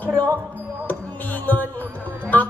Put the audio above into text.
เพราะมีเงิน